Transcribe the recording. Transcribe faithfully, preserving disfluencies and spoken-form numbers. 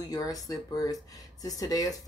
Your slippers. Since today is